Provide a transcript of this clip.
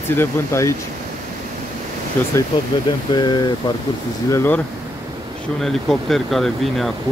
De vânt aici și o să-i tot vedem pe parcursul zilelor. Și un elicopter care vine acum.